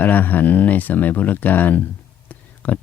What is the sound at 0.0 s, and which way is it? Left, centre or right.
Speech, left.